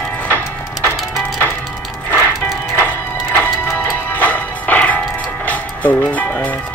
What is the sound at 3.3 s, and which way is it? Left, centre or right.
Music, left.